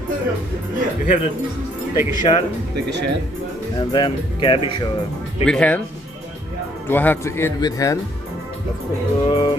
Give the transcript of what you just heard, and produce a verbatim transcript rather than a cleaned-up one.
You have to take a shot Take a shot. And then cabbage or With hand? Do I have to eat with hand? Um,